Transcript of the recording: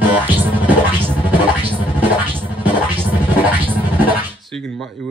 So you can